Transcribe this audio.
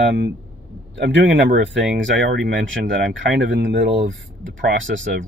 I'm doing a number of things. I already mentioned that I'm kind of in the middle of the process of